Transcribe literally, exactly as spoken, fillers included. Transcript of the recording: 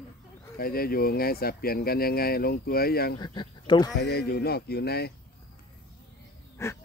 ใครจะอยู่ไงสับเปลี่ยนกันยังไง ลงตัวยัง ตรง ใครจะอยู่นอกอยู่ใน